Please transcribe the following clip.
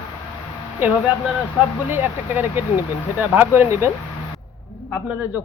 এভাবে আপনারা সবগুলি একটা একটা করে কেটে নেবেন, সেটা ভাগ করে নেবেন। আপনাদের যখন।